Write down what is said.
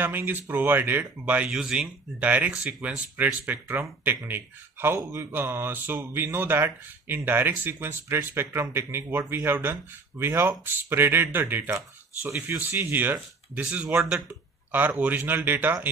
Jamming is provided by using direct sequence spread spectrum technique. So we know that in direct sequence spread spectrum technique, what we have done, we have spreaded the data. So if you see here, this is what our original data.